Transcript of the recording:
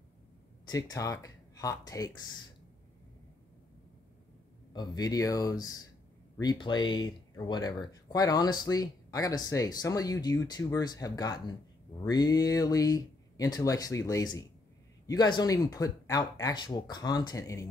TikTok hot takes of videos replayed or whatever. Quite honestly, I gotta say, some of you YouTubers have gotten really intellectually lazy. You guys don't even put out actual content anymore.